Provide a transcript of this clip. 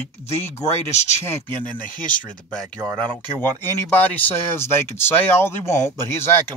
The greatest champion in the history of the backyard. I don't care what anybody says. They can say all they want, but his accolades.